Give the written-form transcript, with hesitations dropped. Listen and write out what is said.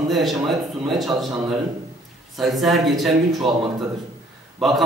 Yaşamaya tutunmaya çalışanların sayısı her geçen gün çoğalmaktadır. Bakan